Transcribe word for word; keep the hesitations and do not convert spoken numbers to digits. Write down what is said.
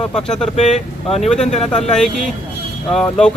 पक्षातर्फे अ, निवेदन देण्यात आले आहे की अ, लवकर.